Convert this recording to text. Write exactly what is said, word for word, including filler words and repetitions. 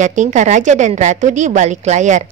Tingkah raja dan ratu di balik layar.